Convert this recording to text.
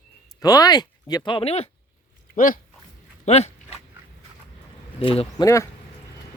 ถอยเหยียบท่อมานี่มา มา มา เดี๋ยวมานี่มา